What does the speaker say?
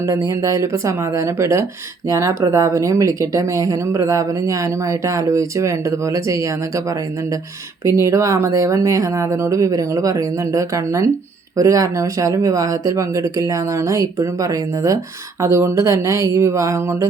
നീ എന്തായാലും ഇപ്പോൾ സമാധാനപ്പെട്. ഞാൻ ആ പ്രതാപനെയും വിളിക്കട്ടെ. മേഘനും പ്രതാപനും ഞാനുമായിട്ട് ആലോചിച്ച് വേണ്ടതുപോലെ ചെയ്യാന്നൊക്കെ പറയുന്നുണ്ട്. പിന്നീട് വാമദേവൻ മേഘനാഥനോട് വിവരങ്ങൾ പറയുന്നുണ്ട്. കണ്ണൻ ഒരു കാരണവശാലും വിവാഹത്തിൽ പങ്കെടുക്കില്ല എന്നാണ് ഇപ്പോഴും പറയുന്നത്. അതുകൊണ്ട് തന്നെ ഈ വിവാഹം കൊണ്ട്